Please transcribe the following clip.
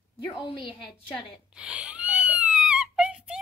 You're only ahead. Shut it.